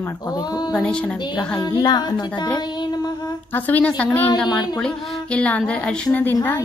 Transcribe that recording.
ಮಾಡ್ಕೋಬೇಕು. ಗಣೇಶನ ವಿಗ್ರಹ ಇಲ್ಲ ಅನ್ನೋದಾದರೆ ಹಸುವಿನ ಸಗಣಿಯಿಂದ ಮಾಡ್ಕೊಳ್ಳಿ, ಇಲ್ಲ ಅಂದರೆ ಅರಿಶಿಣದಿಂದ.